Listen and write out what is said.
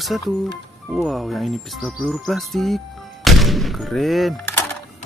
1. Wow, yang ini pistol peluru plastik. Keren.